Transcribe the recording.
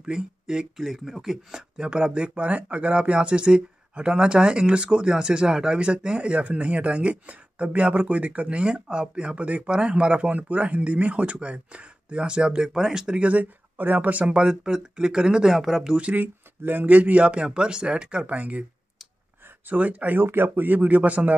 एक क्लिक में। ओके, तो यहाँ पर आप देख पा रहे हैं, अगर आप यहाँ से इसे हटाना चाहें इंग्लिश को तो यहाँ से इसे हटा भी सकते हैं, या फिर नहीं हटाएंगे तब भी यहाँ पर कोई दिक्कत नहीं है। आप यहाँ पर देख पा रहे हैं हमारा फ़ोन पूरा हिंदी में हो चुका है। तो यहाँ से आप देख पा रहे हैं इस तरीके से, और यहाँ पर संपादित पर क्लिक करेंगे तो यहाँ पर आप दूसरी लैंग्वेज भी आप यहाँ पर सेट कर पाएंगे। So guys, I hope कि आपको ये वीडियो पसंद आया।